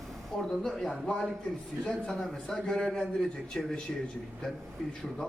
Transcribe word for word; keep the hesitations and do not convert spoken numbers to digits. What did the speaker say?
Oradan da yani valilikten isteyeceksin, sana mesela görevlendirecek çevre şehircilikten bir şuradan.